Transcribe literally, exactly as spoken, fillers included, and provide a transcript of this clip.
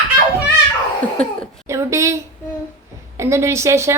എവിടെ, എന്തുണ്ട് വിശേഷം?